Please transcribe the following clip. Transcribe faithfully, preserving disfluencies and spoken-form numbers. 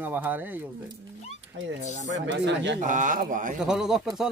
A bajar ellos. De... Ahí me imagino. Ah, vaya. Porque solo dos personas.